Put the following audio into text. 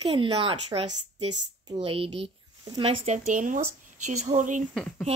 Cannot trust this lady with my stuffed animals. She's holding.